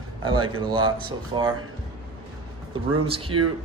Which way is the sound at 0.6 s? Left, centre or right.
Centre.